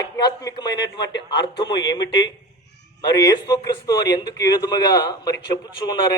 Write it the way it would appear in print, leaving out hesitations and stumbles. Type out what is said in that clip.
ఆధ్యాత్మికమైనటువంటి అర్థము ఏమిటి? మరి యేసుక్రీస్తు వారు ఎందుకు ఈ విధముగా మరి చెప్పుచూ ఉన్నారు?